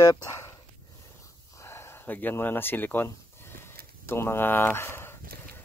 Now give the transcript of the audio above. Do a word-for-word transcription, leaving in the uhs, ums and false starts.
Lagyan mo na ng silicone itong mga.